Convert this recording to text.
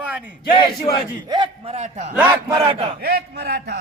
Bhavani. जय शिवाजी. एक मराठा. लाख मराठा. एक मराठा.